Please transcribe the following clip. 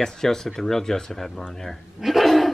Guess Joseph, the real Joseph, had blonde hair.